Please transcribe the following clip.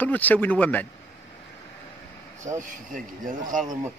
Ur ttawin waman. Sɛu tagi, yernu qqaren